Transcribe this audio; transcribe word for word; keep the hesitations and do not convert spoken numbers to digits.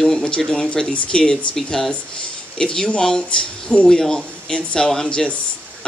Doing what you're doing for these kids, because if you won't, who will? And so I'm just